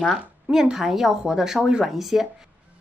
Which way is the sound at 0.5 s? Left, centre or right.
Centre.